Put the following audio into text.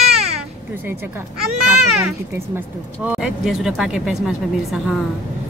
Tu saya cakap tak apa ganti face mask tu. Oh, dia sudah pakai face mask, pemirsa. Ha.